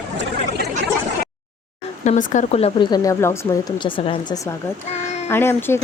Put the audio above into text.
नमस्कार, कोल्हापुरी कन्या ब्लॉग्समध्ये तुमच्या सगळ्यांचं स्वागत. आणि आमची एक